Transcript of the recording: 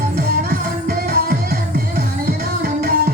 நானே நானே நானே.